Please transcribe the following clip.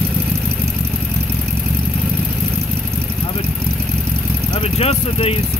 I've adjusted these